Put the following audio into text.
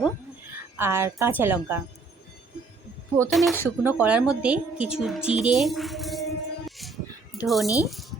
আর কাঁচা লঙ্কা। প্রথমে শুকনো কড়ার মধ্যে কিছু জিরে, ধনে।